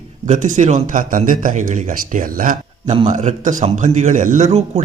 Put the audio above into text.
ಗತಿಸಿರುವಂಥ ತಂದೆ ತಾಯಿಗಳಿಗಷ್ಟೇ ಅಲ್ಲ, ನಮ್ಮ ರಕ್ತ ಸಂಬಂಧಿಗಳೆಲ್ಲರೂ ಕೂಡ.